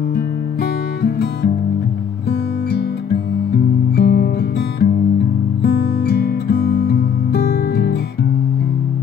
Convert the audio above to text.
(no speech)